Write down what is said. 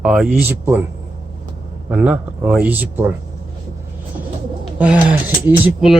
20분. 맞나? 20분. 20분을.